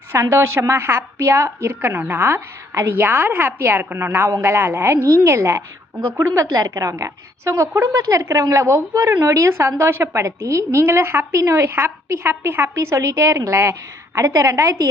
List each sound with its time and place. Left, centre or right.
0.1 s a woman's voice: right